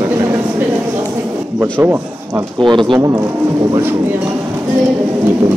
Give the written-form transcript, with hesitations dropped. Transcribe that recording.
Большого? А, такого разломанного? Такого большого. Не помню.